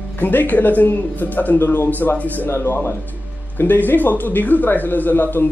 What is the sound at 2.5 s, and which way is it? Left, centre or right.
Speech, left.